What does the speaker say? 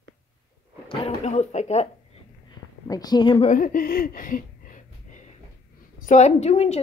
I don't know if I got my camera. So I'm doing just